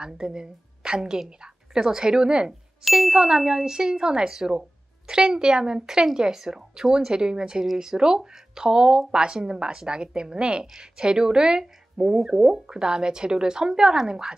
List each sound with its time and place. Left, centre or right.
0.0 s a woman's voice: centre
2.8 s speech: centre